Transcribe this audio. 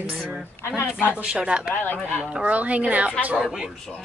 A bunch of people showed up. We're all hanging out.